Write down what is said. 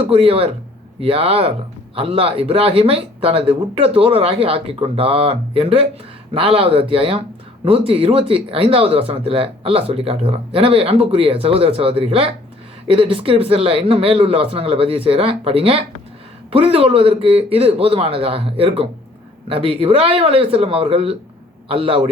குரியவர் யார்? அல்லாஹ் இப்ராஹிமை தனது உற்ற தோழராகி ஆக்கி கொண்டான் என்று 4வது அத்தியாயம் 125வது வசனத்தில் அல்லாஹ் சொல்லி காட்டுகிறான். எனவே அன்புக்குரிய சகோதர சகோதரிகளே, இது டிஸ்கிரிப்ஷனில் இன்னும் மேலுள்ள வசனங்களை பதிவு செய்கிறேன், படிங்க. புரிந்து கொள்வதற்கு இது போதுமானதாக இருக்கும். நபி இப்ராஹிம் அலைஹிஸ்ஸலாம் அவர்கள் அல்லாஹ்வுடைய